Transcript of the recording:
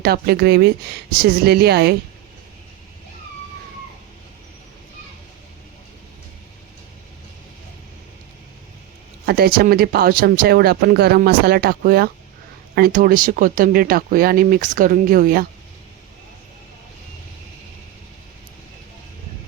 आपली ग्रेव्ही शिजलेली आहे. आता याच्यामध्ये पाव चमचा एवढा आपण गरम मसाला टाकूया आणि थोडीशी कोथिंबीर टाकूया आणि मिक्स करून घेऊया.